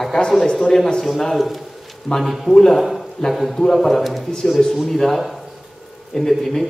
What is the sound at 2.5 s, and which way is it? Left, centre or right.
Speech, centre.